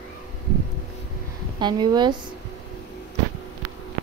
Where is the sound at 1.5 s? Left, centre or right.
Centre.